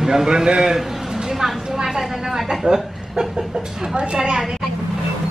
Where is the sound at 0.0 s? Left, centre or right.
Centre.